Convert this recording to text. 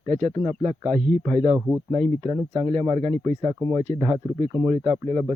त्याच्यातून आपला काहीही फायदा होत नाही मित्रांनो. चांगल्या मार्गाने पैसा कमवायचे, 10 रुपये कमवले तर आपल्याला बस.